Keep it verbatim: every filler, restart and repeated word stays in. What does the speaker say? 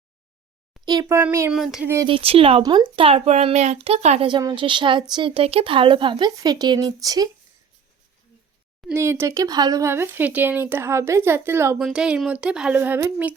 এরপর আমি এর মধ্যে দিয়ে দিচ্ছি লবণ। তারপর আমি একটা কাঁটা চামচের সাহায্যে এটাকে ভালোভাবে ফেটিয়ে নিচ্ছি। নিয়ে এটাকে ভালোভাবে ফেটিয়ে নিতে হবে যাতে লবণটা এর মধ্যে ভালোভাবে মিক্স।